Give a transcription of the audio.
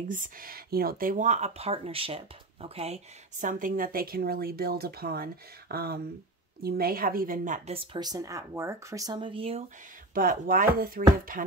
You know, they want a partnership, okay? Something that they can really build upon. You may have even met this person at work for some of you, but why the Three of Pentacles?